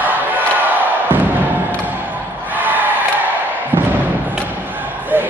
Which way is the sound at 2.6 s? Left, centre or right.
Right.